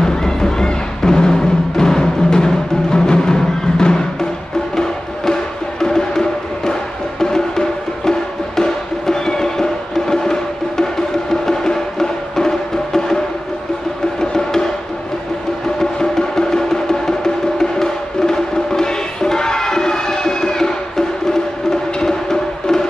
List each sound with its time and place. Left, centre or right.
0.0 s music: centre
14.3 s music: centre
15.8 s music: centre